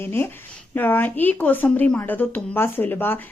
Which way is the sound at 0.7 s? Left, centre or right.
Left.